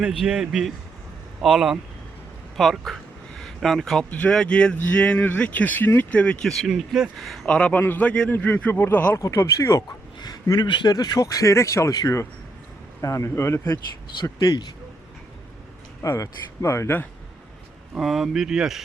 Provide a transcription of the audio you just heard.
Bir alan, park. Yani Kaplıca'ya geleceğinizde kesinlikle ve kesinlikle arabanızda gelin çünkü burada halk otobüsü yok. Minibüslerde çok seyrek çalışıyor. Yani öyle pek sık değil. Evet, böyle bir yer.